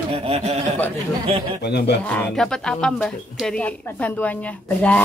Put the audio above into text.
Banyak, Mbah. Dapat apa, Mbah, dari bantuannya? Beras.